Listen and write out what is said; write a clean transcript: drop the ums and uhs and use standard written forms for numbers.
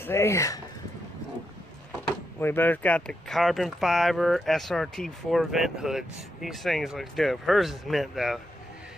See? We both got the carbon fiber SRT4 vent hoods. These things look dope. Hers is mint though.